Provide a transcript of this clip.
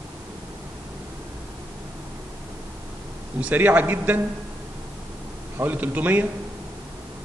وسريعة جدا، حوالي 300.